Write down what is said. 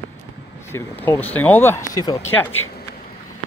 See if we can pull this thing over, see if it'll catch.